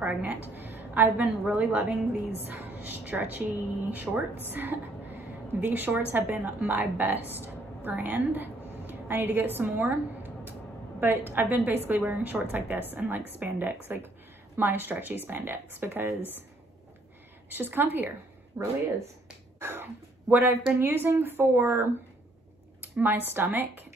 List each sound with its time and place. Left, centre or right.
0.0 s a woman's voice: right
17.5 s a woman's voice: right
18.6 s speech: right
19.6 s finger snapping: right
20.2 s a woman's voice: right
22.8 s a sound: right
23.3 s a woman's voice: right